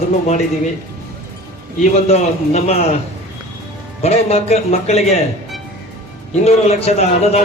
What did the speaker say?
ಅದನ್ನು ಮಾಡಿದ್ದೀವಿ. ಈ ಒಂದು ನಮ್ಮ ಬಡ ಮಕ್ಕಳಿಗೆ 200 ಲಕ್ಷದ ಅನುದಾನ.